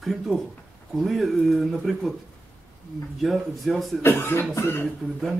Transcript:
Крім того, коли, наприклад, я взяв на себе відповідальність.